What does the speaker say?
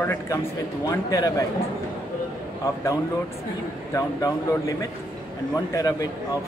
Product comes with 1 terabyte of download speed, download limit, and 1 terabit of